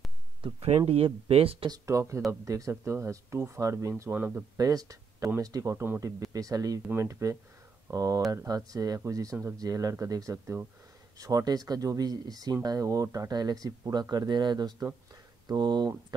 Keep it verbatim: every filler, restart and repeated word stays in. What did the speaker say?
तो फ्रेंड ये best stock है, आप देख सकते हो, has too far beens one of the best domestic automotive specially segment पे। और साथ से acquisition of J L R का देख सकते हो। शॉर्टेज का जो भी सीन है वो टाटा एलेक्सी पूरा कर दे रहा है दोस्तों। तो।